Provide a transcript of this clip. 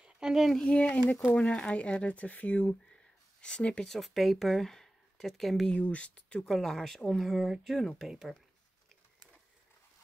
And then here in the corner I added a few snippets of paper that can be used to collage on her journal paper.